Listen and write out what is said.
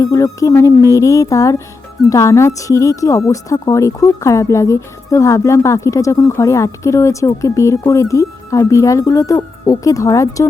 এগুলোকে মানে মেরে তার ডানা ছিঁড়ে কি অবস্থা করে, খুব খারাপ লাগে। তো ভাবলাম পাখিটা যখন ঘরে আটকে রয়েছে ওকে বের করে দিই। আর বিড়ালগুলো তো ওকে ধরার জন্য।